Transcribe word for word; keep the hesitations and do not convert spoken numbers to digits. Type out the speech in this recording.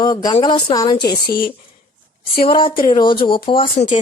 గంగలో స్నానం చేసి శివరాత్రి రోజు ఉపవాసం చేసి.